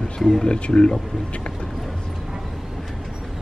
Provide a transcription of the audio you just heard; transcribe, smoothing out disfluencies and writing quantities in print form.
Си облече локвичката.